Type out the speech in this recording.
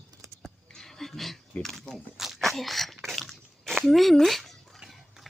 เห็นเปล่า เห็นไหมเห็นไหม